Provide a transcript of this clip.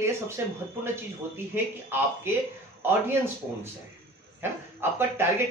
लिए सबसे महत्वपूर्ण चीज होती है कि आपके ऑडियंस कौन से है, है ना, आपका टारगेट।